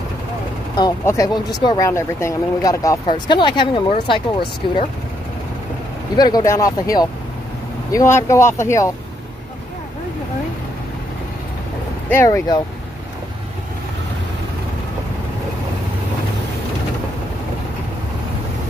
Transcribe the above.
Oh, okay. We'll just go around everything. I mean, we got a golf cart. It's kind of like having a motorcycle or a scooter. You better go down off the hill. You're going to have to go off the hill. Okay, I heard you, honey. There we go.